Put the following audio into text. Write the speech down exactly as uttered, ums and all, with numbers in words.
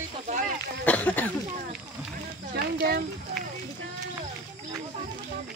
Join them.